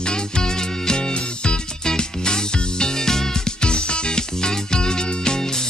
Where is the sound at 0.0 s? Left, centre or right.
Left.